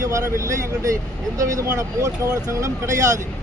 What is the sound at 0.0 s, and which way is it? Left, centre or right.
Speech, right.